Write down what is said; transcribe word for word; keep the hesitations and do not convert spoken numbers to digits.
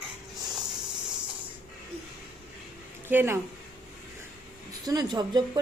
খেয়ে নাও। শোনো, ঝপঝপ করে।